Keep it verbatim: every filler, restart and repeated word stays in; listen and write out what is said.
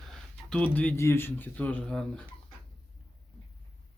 Тут дві дівчинки теж гарних.